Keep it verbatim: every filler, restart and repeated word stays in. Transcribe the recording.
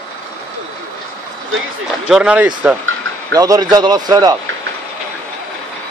Giornalista, mi ha autorizzato la stradale.